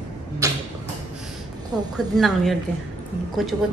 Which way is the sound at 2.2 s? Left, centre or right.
Centre.